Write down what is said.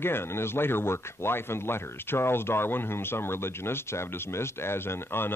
Again, in his later work, Life and Letters, Charles Darwin, whom some religionists have dismissed as an